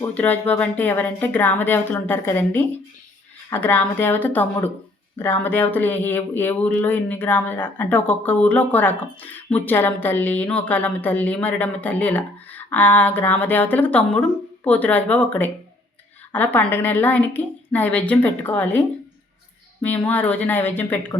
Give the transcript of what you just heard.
పోతురాజు బాబు అంటే ఎవరంటే గ్రామ దేవతలు ఉంటారు కదండి, ఆ గ్రామ దేవత తమ్ముడు. గ్రామ దేవతలు ఏ ఏ ఊర్లో ఎన్ని గ్రామ అంటే ఒక్కొక్క ఊర్లో ఒక్కో రకం. ముత్యాలమ్మ తల్లి, నూకాలమ్మ తల్లి, మరిడమ్మ తల్లి, ఇలా ఆ గ్రామ దేవతలకు తమ్ముడు పోతురాజు బాబు ఒక్కడే. అలా పండగ నెలలో ఆయనకి నైవేద్యం పెట్టుకోవాలి. మేము ఆ రోజు నైవేద్యం పెట్టుకున్నాం.